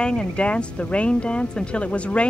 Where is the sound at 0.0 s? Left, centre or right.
Centre.